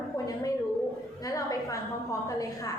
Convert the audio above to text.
คนยังไม่รู้ งั้นเราไปฟังพร้อมๆกันเลยค่ะ